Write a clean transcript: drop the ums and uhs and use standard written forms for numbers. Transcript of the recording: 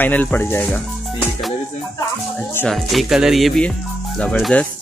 Final पड़ जाएगा। ये कलर है। अच्छा, एक कलर ये भी है, ज़बरदस्त।